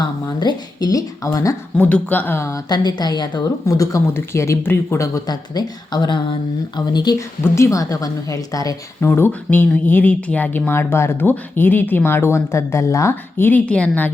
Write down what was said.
ಅಮ್ಮ ಅಂದರೆ ಇಲ್ಲಿ ಅವನ ಮುದುಕ ತಂದೆ ತಾಯಿಯಾದವರು ಮುದುಕ ಮುದುಕಿಯರಿಬ್ಬರಿಗೂ ಕೂಡ ಗೊತ್ತಾಗ್ತದೆ. ಅವನಿಗೆ ಬುದ್ಧಿವಾದವನ್ನು ಹೇಳ್ತಾರೆ. ನೋಡು, ನೀನು ಈ ರೀತಿಯಾಗಿ ಮಾಡಬಾರ್ದು, ಈ ರೀತಿ ಮಾಡುವಂಥದ್ದಲ್ಲ, ಈ ರೀತಿಯನ್ನಾಗಿ.